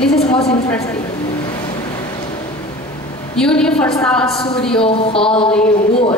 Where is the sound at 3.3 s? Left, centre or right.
Centre.